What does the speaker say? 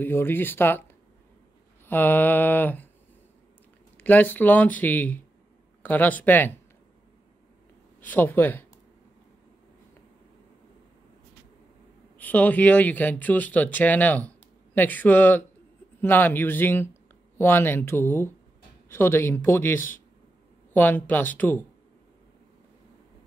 You already start. Let's launch the GarageBand software. So here you can choose the channel. Make sure now I'm using 1 and 2, so the input is 1 plus 2.